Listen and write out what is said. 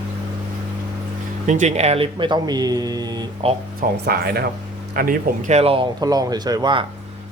จริงๆ Air Lift ไม่ต้องมีออกสองสายนะครับ อันนี้ผมแค่ลองทดลองเฉยๆว่า